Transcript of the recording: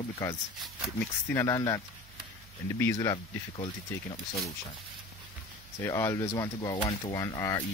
Because if it mixed thinner than that, then the bees will have difficulty taking up the solution. So you always want to go 1-to-1 or